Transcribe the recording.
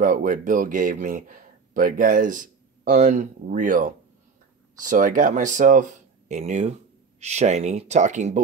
About what Bill gave me, but guys, unreal. So I got myself a new shiny talking bull.